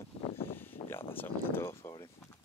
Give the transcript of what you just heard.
Yeah, that's opened the door for him.